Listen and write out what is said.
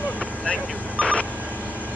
Thank you.